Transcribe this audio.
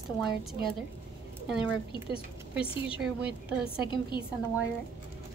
The wire together, and then repeat this procedure with the second piece and the wire.